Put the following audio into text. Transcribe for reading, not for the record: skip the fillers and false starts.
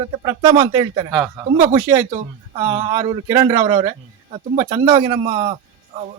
ಪ್ರಥಮ ಅಂತ ಹೇಳ್ತೇನೆ. ತುಂಬಾ ಖುಷಿ ಆಯ್ತು. ಆರೂರು ಕಿರಣ್ ರಾವ್ರವರೇ, ತುಂಬಾ ಚಂದವಾಗಿ ನಮ್ಮ.